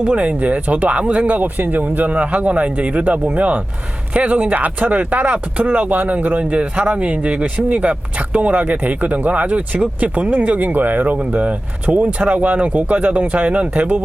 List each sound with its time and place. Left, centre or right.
0.1 s speech: right